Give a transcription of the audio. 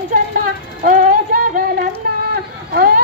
ఓ Jagananna ఓ.